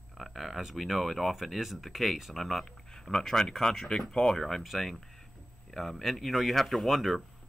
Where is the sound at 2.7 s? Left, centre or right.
Centre.